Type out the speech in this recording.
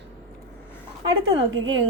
അടുത്ത നോക്കിക്കേ.